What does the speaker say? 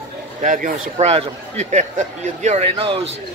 Dad's gonna surprise him. Yeah, he already knows.